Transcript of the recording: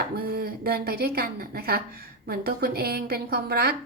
มือเดินไปด้วยกันนะคะ เหมือนตัวคุณเองเป็นความรัก